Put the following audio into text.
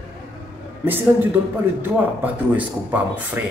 Mais cela ne te donne pas le droit, Badro Escobar, mon frère.